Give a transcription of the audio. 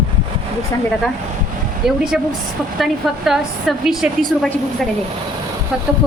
Books आणलेत आता. एवढीशे books फक्त आणि फक्त 2630 रुपयाची बुक्स झालेले फक्त.